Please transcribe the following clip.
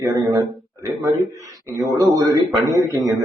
இறங்கினேன். அதே மாதிரி நீங்க எவ்வளவு உதவி பண்ணியிருக்கீங்க.